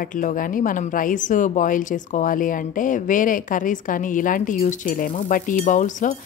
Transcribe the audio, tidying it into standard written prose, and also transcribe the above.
వాటిలో కానీ మనం రైస్ బాయిల్ చేసుకోవాలి అంటే వేరే కర్రీస్ కానీ ఇలాంటి యూజ్ చేయలేము. బట్ ఈ బౌల్స్లో